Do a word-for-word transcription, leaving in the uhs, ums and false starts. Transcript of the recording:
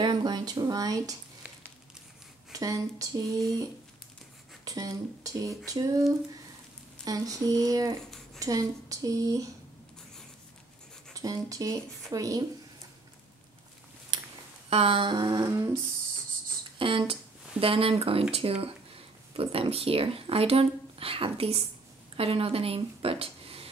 I'm going to write twenty, twenty-two, and here twenty, twenty-three. Um, and then I'm going to put them here. I don't have this, I don't know the name, but.